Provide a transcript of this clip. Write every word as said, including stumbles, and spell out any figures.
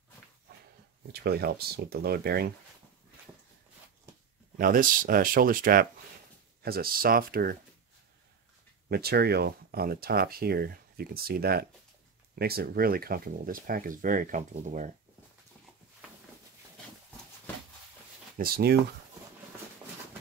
which really helps with the load bearing. Now this uh, shoulder strap has a softer material on the top here, if you can see that. Makes it really comfortable. This pack is very comfortable to wear. This new